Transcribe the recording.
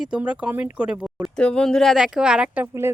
তোমরা কমেন্ট করে বলো। তো বন্ধুরা দেখো আর একটা ফুলের।